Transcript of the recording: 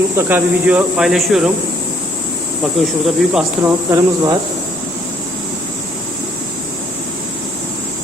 Mutlaka bir video paylaşıyorum. Bakın şurada büyük astronotlarımız var.